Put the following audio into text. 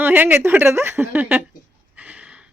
ಹೆಂಗೈತೆ ನೋಡ್ರಿ ಅದು.